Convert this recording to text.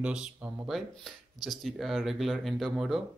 Windows Mobile. It's just the regular Endomondo.